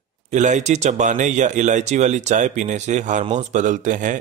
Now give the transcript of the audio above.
इलायची चबाने या इलायची वाली चाय पीने से हार्मोन्स बदलते हैं।